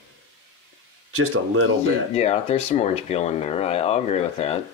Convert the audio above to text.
Just a little bit. Yeah, there's some orange peel in there. I'll agree with that.